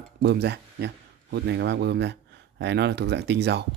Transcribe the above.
Bơm ra nhá. Hút này các bác bơm ra. Đấy, nó là thuộc dạng tinh dầu.